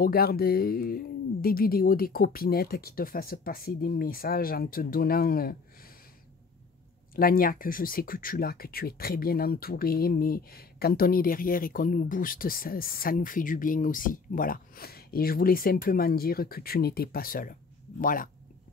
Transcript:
Regarde des vidéos des copinettes qui te fassent passer des messages en te donnant la niaque. Je sais que tu l'as, que tu es très bien entourée, mais quand on est derrière et qu'on nous booste, ça nous fait du bien aussi. Voilà. Et je voulais simplement dire que tu n'étais pas seule. Voilà.